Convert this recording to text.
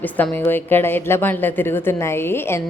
చూపిస్తాం. ఇగో ఇక్కడ ఎడ్ల బండ్లు తిరుగుతున్నాయి.